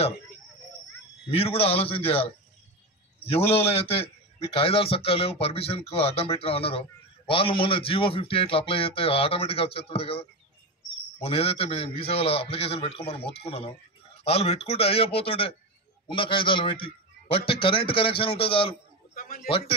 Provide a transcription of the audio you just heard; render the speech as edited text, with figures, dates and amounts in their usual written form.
మీరు కూడా ఆలోచన చేయాలి. ఎవరెవరైతే మీ కాగితాలు చక్కగా లేవు, పర్మిషన్కు అడ్డం పెట్టినా అన్నారో వాళ్ళు మొన్న GO 58 apply అయితే ఆటోమేటిక్గా వచ్చేస్తుండే కదా. మొన్న ఏదైతే మేము మీ సేవల అప్లికేషన్ పెట్టుకోమని మొత్తుకున్నానో వాళ్ళు పెట్టుకుంటే అయ్యపోతుండే ఉన్న కాగితాలు పెట్టి. వట్టి కరెంట్ కనెక్షన్ ఉంటుంది వాళ్ళు వట్టి.